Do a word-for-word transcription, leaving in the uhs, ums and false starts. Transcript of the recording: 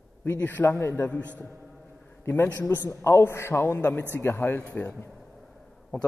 Wie die Schlange in der Wüste. Die Menschen müssen aufschauen, damit sie geheilt werden. Und